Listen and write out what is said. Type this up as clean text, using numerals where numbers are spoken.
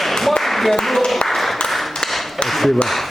Маленькая, но Спасибо.